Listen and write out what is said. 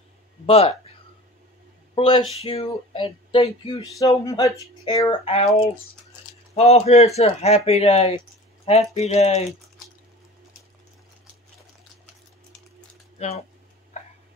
But bless you and thank you so much, Kara Owls. Oh, it's a happy day. Happy day. No.